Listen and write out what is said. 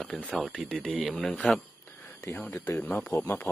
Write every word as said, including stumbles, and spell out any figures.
เป็นเสาร์ที่ดีๆอีกมื้อหนึงครับ ที่เฮาจะตื่นมาพบมาพอ